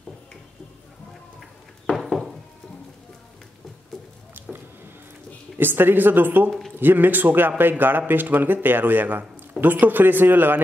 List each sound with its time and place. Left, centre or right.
2.0 s sheep: centre
5.6 s a man's voice: right